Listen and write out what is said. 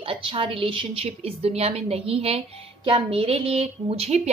अच्छा रिलेशनशिप इस दुनिया में नहीं है? क्या मेरे लिए मुझे।